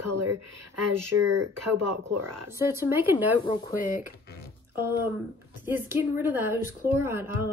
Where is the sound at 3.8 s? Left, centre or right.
Left.